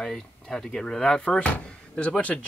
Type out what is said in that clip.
I had to get rid of that first. There's a bunch of